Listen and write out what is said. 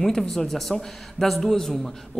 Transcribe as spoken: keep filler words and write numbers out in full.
Muita visualização, das duas uma.